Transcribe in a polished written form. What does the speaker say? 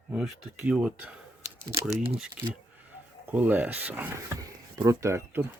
Ось такі от українські колеса. Протектор.